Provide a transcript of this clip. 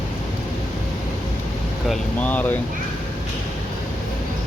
Кальмари.